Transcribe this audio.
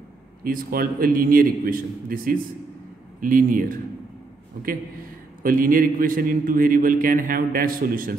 Is called a linear equation. This is linear. Okay, a linear equation in two variable can have dash solution.